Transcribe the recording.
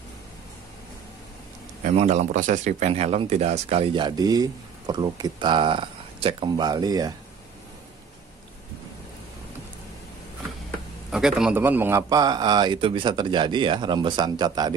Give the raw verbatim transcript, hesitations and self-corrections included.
Memang dalam proses repaint helm tidak sekali jadi, perlu kita cek kembali ya. Oke teman-teman, mengapa uh, itu bisa terjadi ya, rembesan cat tadi?